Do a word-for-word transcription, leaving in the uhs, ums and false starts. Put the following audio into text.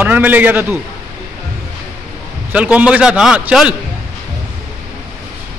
Corner में ले गया था तू। चल कॉम्बो के साथ, हाँ चल।